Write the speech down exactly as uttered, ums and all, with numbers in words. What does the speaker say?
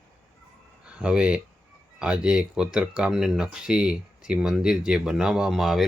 હવે આજે કોતરકામને નકશીથી મંદિર જે બનાવવામાં આવેલ.